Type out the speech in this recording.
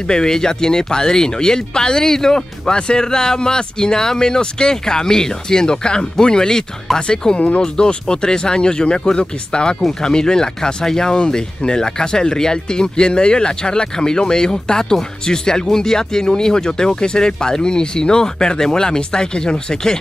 El bebé ya tiene padrino y el padrino va a ser nada más y nada menos que Camilo, siendo Cam, Buñuelito. Hace como unos 2 o 3 años yo me acuerdo que estaba con Camilo en la casa allá donde, en la casa del Real Team, y en medio de la charla Camilo me dijo: Tato, si usted algún día tiene un hijo, yo tengo que ser el padrino y si no, perdemos la amistad y que yo no sé qué.